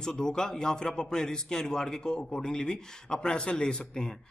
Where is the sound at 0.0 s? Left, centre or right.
Centre.